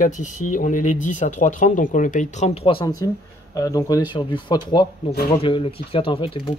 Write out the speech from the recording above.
Ici, on est les 10 à 3,30, donc on le paye 33 centimes. Donc on est sur du x3, donc on voit que le Kit Kat en fait est beaucoup